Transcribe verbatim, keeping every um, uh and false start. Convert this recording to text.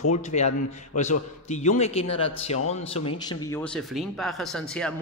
Werden. Also die junge Generation, so Menschen wie Josef Lindbacher, sind sehr